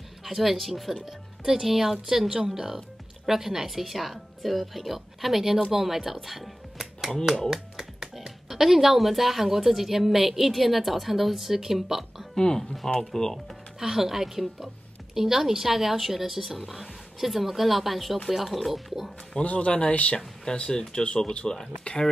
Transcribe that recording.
还是会很兴奋的。这几天要郑重的 recognize 一下这位朋友，他每天都帮我买早餐。朋友。对，而且你知道我们在韩国这几天每一天的早餐都是吃 kimbap 吗？嗯，好好吃哦。他很爱 kimbap。你知道你下一个要学的是什么吗？是怎么跟老板说不要红萝卜？我那时候在那里想，但是就说不出来。